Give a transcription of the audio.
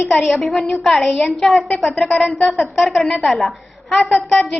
अधिकारी अभिमन्यू काळे यांच्या हस्ते पत्रकारांचा सत्कार करण्यात आला. हा सत्कार.